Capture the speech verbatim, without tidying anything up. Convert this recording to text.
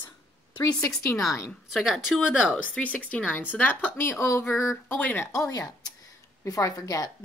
three sixty-nine. So I got two of those, three sixty-nine. So that put me over, oh, wait a minute. Oh, yeah. Before I forget.